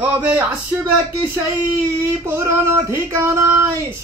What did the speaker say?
তবে আসবে কি সেই পুরনো ঠিকানায়?